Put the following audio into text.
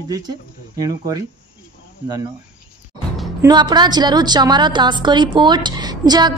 ଦେଇଛେ। ତେଣୁକରି ଧନ୍ୟବାଦ। ନୂଆପଡ଼ା ଜିଲ୍ଲାରୁ ଚମାର ଦାସଙ୍କ ରିପୋର୍ଟ।